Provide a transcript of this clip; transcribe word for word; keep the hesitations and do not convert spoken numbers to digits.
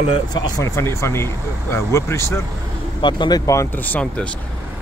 Van van van die van die uh, hoëpriester wat nou net baie interessant is.